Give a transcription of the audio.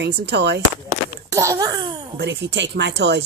Bring some toys. But if you take my toys,